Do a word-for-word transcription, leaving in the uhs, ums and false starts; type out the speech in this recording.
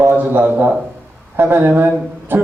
Bağcılar'da hemen hemen tüm